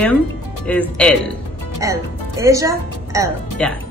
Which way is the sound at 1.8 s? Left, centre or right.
Centre.